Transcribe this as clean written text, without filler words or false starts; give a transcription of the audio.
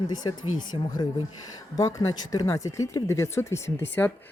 78 гривень. Бак на 14 літрів 980.